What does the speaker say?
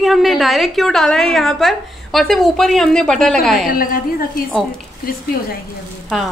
हमने डायरेक्ट क्यों डाला है यहाँ पर और सिर्फ ऊपर ही हमने बटर लगाया है, लगा दिया ताकि क्रिस्पी हो जाएगी अभी। हाँ।